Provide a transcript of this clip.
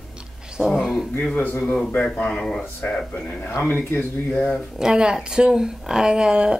So give us a little background on what's happening. How many kids do you have? I got two. I got